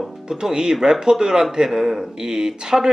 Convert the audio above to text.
보통 이 래퍼들한테는 이 차를